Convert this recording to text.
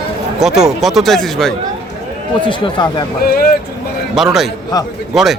কত কত চাইছিস ভাই? 25 করে চার্জ একবার। 12টাই? হ্যাঁ। গড়ে?